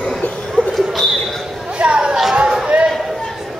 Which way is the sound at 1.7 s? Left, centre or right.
Right.